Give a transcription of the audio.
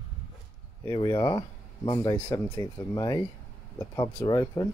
Here we are, Monday 17th of May. The pubs are open.